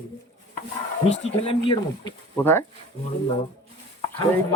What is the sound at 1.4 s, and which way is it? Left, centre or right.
Speech, centre.